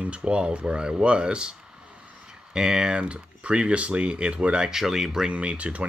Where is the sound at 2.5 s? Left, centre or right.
Centre.